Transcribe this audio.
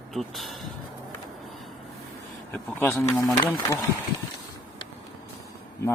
Тут, як показано на малюнку, на